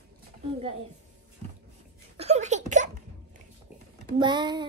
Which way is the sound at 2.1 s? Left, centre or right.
Centre.